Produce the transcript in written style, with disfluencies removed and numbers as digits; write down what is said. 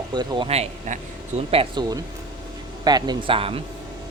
เบอร์โทรให้นะ 080 813